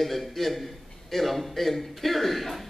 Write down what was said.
In period.